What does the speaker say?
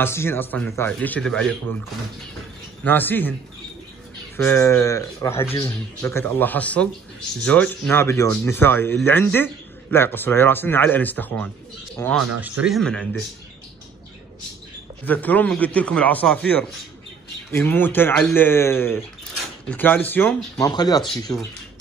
ناسيهن أصلا نثاي، ليش اكذب عليكم أقول لكم ناسيهن؟ فراح اجيبهن بكت الله حصل زوج نابليون نثاي اللي عنده لا يقصر، يراسلني على الانستا اخوان، وأنا اشتريهم من عنده. تذكرون من قلت لكم العصافير يموتن على الكالسيوم؟ ما مخليات شيء، شوفوا.